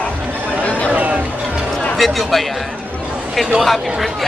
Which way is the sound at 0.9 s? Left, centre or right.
Right.